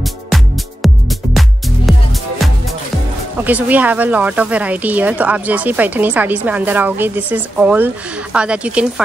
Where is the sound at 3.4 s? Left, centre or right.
Centre.